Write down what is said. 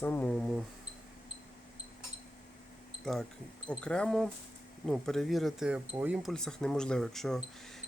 Самому. Так, окремо, ну, перевірити по імпульсах неможливо. Якщо